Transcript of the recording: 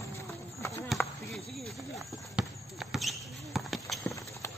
Sige, sige, sige.